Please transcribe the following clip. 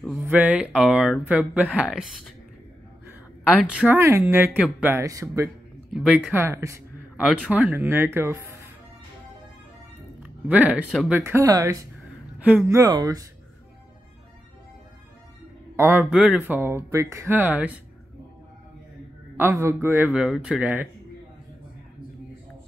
They are the best. I try and make it best because I try to make it best because who knows are beautiful because of a review today.